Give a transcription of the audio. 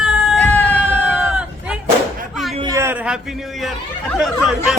Happy New Year, Happy New Year.